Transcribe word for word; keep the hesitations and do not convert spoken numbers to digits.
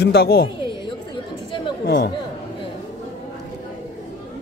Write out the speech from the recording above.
준다고? 예, 예, 예. 여기서 예쁜 디자인만 고르시면. 예.